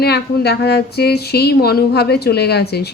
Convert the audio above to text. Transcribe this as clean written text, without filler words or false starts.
এখন দেখা যাচ্ছে সেই মনোভাবে চলে গেছেন।